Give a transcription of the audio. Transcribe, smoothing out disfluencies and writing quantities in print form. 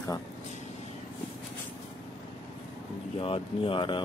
हाँ, याद नहीं आ रहा।